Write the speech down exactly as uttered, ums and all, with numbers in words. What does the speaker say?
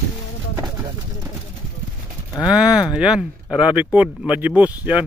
Ah, yan. Arabic food, majibus, yan.